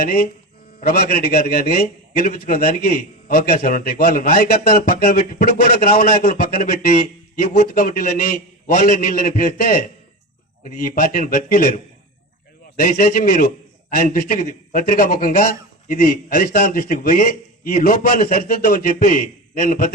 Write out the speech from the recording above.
కానీ ప్రభాకర్ రెడ్డి గారు కానీ గెలిపించుకునే దానికి అవకాశాలు ఉంటాయి. వాళ్ళ నాయకత్వాన్ని పక్కన పెట్టి, ఇప్పుడు కూడా గ్రామ నాయకులు పక్కన పెట్టి ఈ బూత్ కమిటీలని వాళ్ళే నీళ్ళని చేస్తే మరి ఈ పార్టీని బతికిలేరు. దయచేసి మీరు ఆయన దృష్టికి పత్రికాముఖంగా ఇది అధిష్టానం దృష్టికి పోయి ఈ లోపాన్ని సరిదిద్దామని చెప్పి నేను.